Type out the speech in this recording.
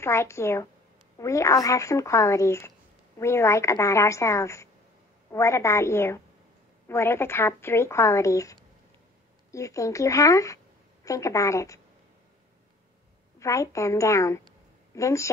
Like you. We all have some qualities we like about ourselves. What about you? What are the top 3 qualities you think you have? Think about it. Write them down. Then share.